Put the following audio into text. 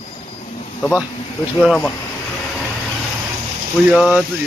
走吧，回车上吧。不行，自己。